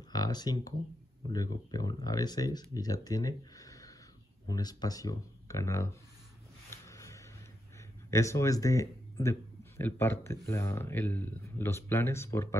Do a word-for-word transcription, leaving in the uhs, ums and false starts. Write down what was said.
A cinco, luego peón a B seis y ya tiene un espacio ganado. Eso es de, de el parte, la, el, los planes por parte.